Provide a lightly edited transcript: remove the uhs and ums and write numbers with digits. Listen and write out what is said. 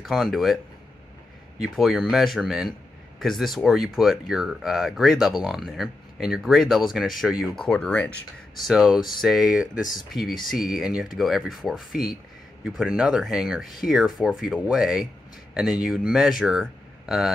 Conduit, you pull your measurement, because this, or you put your grade level on there, and your grade level is going to show you a quarter inch. So say this is PVC and you have to go every 4 feet, you put another hanger here 4 feet away, and then you'd measure.